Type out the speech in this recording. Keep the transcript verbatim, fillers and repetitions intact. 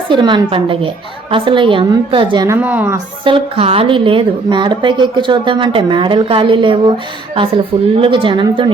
సిరిమాను పండగే. అసలు ఎంత జనమో, అస్సలు ఖాళీ లేదు. మేడపైకి ఎక్కి చూద్దామంటే మేడలు ఖాళీ లేవు. అసలు ఫుల్గా జనంతో.